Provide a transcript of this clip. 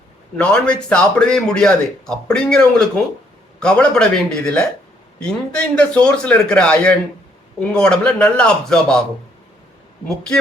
Non veg சாப்பிடவே முடியாது அப்படிங்கிறவங்களுக்கும் கவலைப்பட வேண்டியதில்லை. இந்த இந்த சோர்ஸில் இருக்கிற அயன் உங்கள் உடம்புல நல்லா அப்சர்வ் ஆகும். முக்கிய.